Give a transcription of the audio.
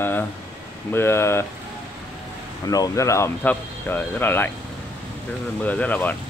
Mưa nồm rất là ẩm thấp, trời rất là lạnh, mưa rất là bẩn.